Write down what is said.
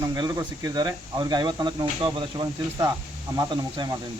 ನಮಗೆಲ್ಲರಿಗೂ ಸಿಕ್ಕಿದ್ದಾರೆ. ಅವ್ರಿಗೆ 54ನೇ ಹುಟ್ಟುಹಬ್ಬದ ಶುಭ ತಿಳಿಸ್ತಾ ಆ ಮಾತನ್ನು ಮುಕ್ತಾಯ ಮಾಡ್ತೀನಿ.